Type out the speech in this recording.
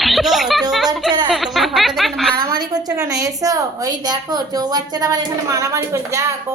গো চৌবাচ্চারা, তোমরা হঠাৎ এখানে মারামারি করছো কেন? এসো, ওই দেখো চৌবাচ্চারা আবার এখানে মারামারি করছে। যা।